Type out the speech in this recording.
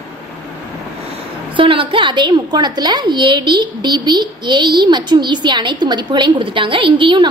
So நமக்கு அதே முக்கோணத்தில் ஏடி, டிபி, ஏஇ மற்றும் இசி அனைத்து மதிப்புகளையும் கொடுத்துட்டாங்க. இங்கேயும்.